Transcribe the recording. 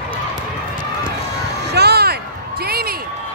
Sean, Jamie.